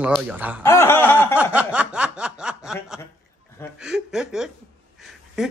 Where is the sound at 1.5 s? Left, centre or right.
Centre.